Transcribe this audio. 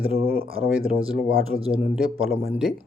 65 రోజులు water zone ఉండే పొలం అండి.